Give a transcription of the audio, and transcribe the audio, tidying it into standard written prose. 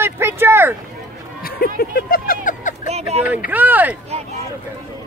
Good pitcher. You're doing good. Yeah, Dad.